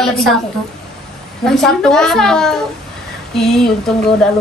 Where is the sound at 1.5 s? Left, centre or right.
Centre.